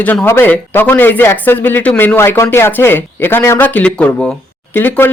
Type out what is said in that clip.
প্রয়োজন হবে তখন এই যে অ্যাক্সেসিবিলিটি মেনু আইকনটি আছে এখানে আমরা ক্লিক করব। ক্লিক করলে